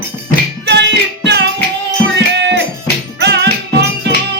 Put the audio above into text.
যাইতাম রে প্রাণ বন্ধু।